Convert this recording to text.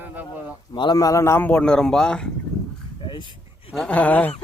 மலை மேலே நாம் போட்டுக்கிறோம்பா.